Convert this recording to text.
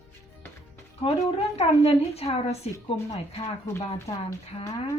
ขอดูเรื่องการเงินให้ชาวราศีกุมหน่อยค่ะครูบาอาจารย์คะ